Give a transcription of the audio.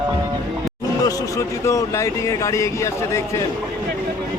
সুন্দর সুসজ্জিত লাইটিং এর গাড়ি এগিয়ে আসছে, দেখছেন।